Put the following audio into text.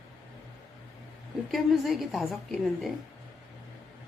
그렇게 하면 색이 다 섞이는데.